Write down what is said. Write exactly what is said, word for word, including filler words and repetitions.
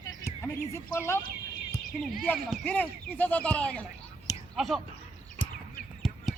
আমি রিসিভ করলাম, ফিনিশ দিয়ে দিলাম, ফিনিশ, পিছে যা দাঁড়ায় গেল। আসো।